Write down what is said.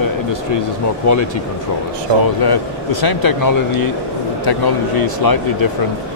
industries is more quality control. Sure. So the same technology is slightly different.